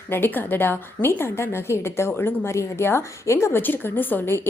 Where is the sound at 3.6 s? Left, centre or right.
Left.